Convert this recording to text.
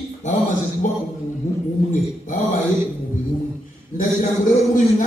Baba bamaze kuba umuntu umwe, baba babaye umubiri umwe. Ndagira ngo rero muri uyu mwanya.